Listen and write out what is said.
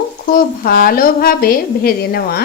খুব ভালোভাবে ভেজে নেওয়া।